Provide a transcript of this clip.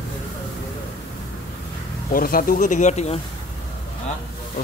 Poros satu ke tiga tik ah? Ha?